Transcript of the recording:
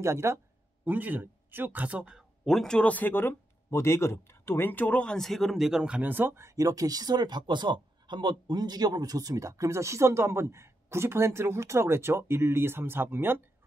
게 아니라 움직이는 쭉 가서 오른쪽으로 세 걸음, 뭐 네 걸음, 또 왼쪽으로 한 세 걸음, 네 걸음 가면서 이렇게 시선을 바꿔서 한번 움직여보는 게 좋습니다. 그러면서 시선도 한번 90%를 훑으라고 그랬죠. 1, 2, 3, 4분면.